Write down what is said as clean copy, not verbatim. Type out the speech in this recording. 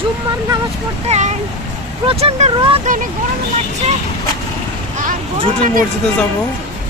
জুম্মার নামাজ পড়তে। প্রচন্ড রোদ, অনেক গরম লাগছে। আর জুটির মসজিদে যাব।